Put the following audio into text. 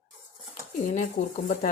ഇങ്ങനെ കൂർക്കുമ്പോൾ.